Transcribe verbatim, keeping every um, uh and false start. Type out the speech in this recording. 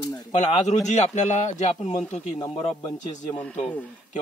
पण आज रोजी आपल्याला जे आपण म्हणतो की number of bunches जे म्हणतो. किंवा.